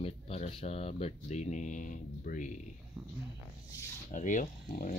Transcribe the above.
Para sa birthday ni Brie. Ario?